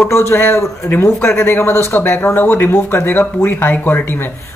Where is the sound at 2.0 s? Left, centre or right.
Left.